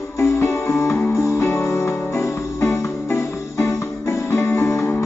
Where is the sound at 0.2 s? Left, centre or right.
Left.